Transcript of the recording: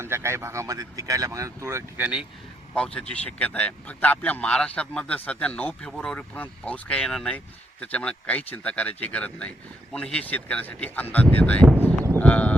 काही भागामध्ये, तिकडल्या भागात तुरळक ठिकाणी पावसाची शक्यता आहे. फक्त आपल्या महाराष्ट्रात मध्ये सध्या 9 फेब्रुवारीपर्यंत पाऊस काही येणार नाही, त्याच्यामुळे काही चिंता करायची गरज नाही. म्हणून हे शेतकऱ्यासाठी अंदाज देत आहे.